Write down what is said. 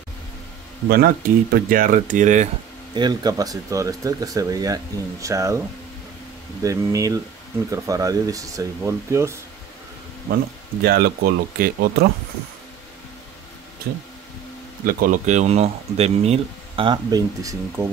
Bueno, aquí pues ya retiré el capacitor este que se veía hinchado de 1000 microfaradios, 16 voltios. Bueno, ya le coloqué otro, ¿sí? Le coloqué uno de 1000 a 25